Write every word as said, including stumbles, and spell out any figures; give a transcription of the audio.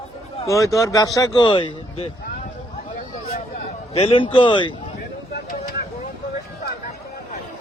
কই তোর ব্যবসা কই? বে- বেলুন কই?